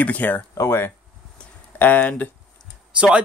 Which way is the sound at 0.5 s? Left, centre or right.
Left.